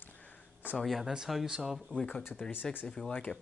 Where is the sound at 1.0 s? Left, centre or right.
Centre.